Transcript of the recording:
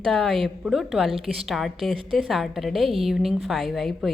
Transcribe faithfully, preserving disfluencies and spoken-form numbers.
ఎప్పుడు ట్వెల్వ్కి స్టార్ట్ చేస్తే Saturday evening five అయిపోయింది.